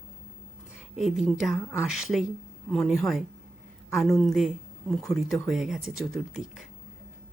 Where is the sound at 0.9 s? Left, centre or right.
Centre.